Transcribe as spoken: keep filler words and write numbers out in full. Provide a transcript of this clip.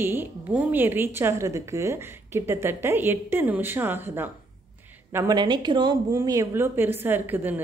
பூமியை ரீச் ஆகிறதுக்கு கிட்டத்தட்ட எட்டு நிமிஷம் ஆகுதாம். நம்ம நினைக்கிறோம் பூமி எவ்வளோ பெருசாக இருக்குதுன்னு.